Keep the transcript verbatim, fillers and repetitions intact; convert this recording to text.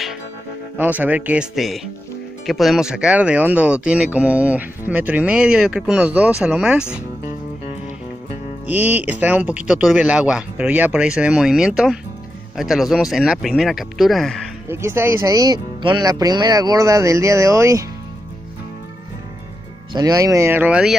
Vamos a ver qué este, qué podemos sacar. De hondo tiene como un metro y medio, yo creo que unos dos a lo más. Y está un poquito turbio el agua, pero ya por ahí se ve movimiento. Ahorita los vemos en la primera captura. Y aquí está Isaí con la primera gorda del día de hoy. Salió ahí media robadilla.